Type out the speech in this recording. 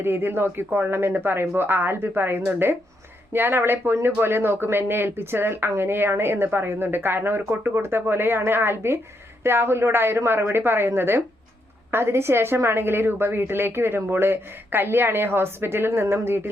രീതിയിൽ നോക്കിക്കൊള്ളണം എന്ന് പറയുമ്പോൾ ആൽബി പറയുന്നുണ്ട്, ഞാൻ അവളെ പൊന്നുപോലെ നോക്കും, എന്നെ ഏൽപ്പിച്ചത് അങ്ങനെയാണ് എന്ന് പറയുന്നുണ്ട്. കാരണം ഒരു കൊട്ടുകൊടുത്ത പോലെയാണ് ആൽബി രാഹുലിനോടായൊരു മറുപടി പറയുന്നത്. അതിനുശേഷമാണെങ്കിൽ രൂപ വീട്ടിലേക്ക് വരുമ്പോൾ കല്യാണിയെ ഹോസ്പിറ്റലിൽ നിന്നും വീട്ടിൽ